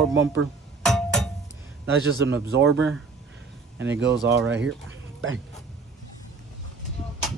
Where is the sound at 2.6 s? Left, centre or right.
Right.